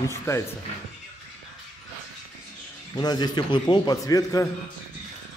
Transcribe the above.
Не считается. У нас здесь теплый пол, подсветка.